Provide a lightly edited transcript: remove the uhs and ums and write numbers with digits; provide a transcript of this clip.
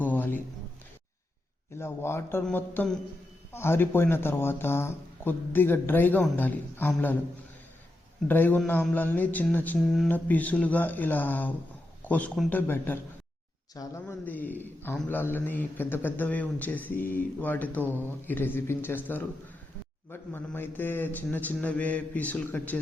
కోవాలి. ఇలా వాటర్ మొత్తం ఆరిపోయిన తర్వాత కొద్దిగా డ్రైగా ఉండాలి ఆమ్లాలు. డ్రైగా ఉన్న ఆమ్లాల్ని చిన్న చిన్న పీసులుగా ఇలా కోసుకుంటే బెటర్. చాలామంది ఆమ్లాలని పెద్ద పెద్దవే ఉంచేసి వాటితో ఈ రెసిపీని చేస్తారు. బట్ మనమైతే చిన్న చిన్నవే పీసులు కట్.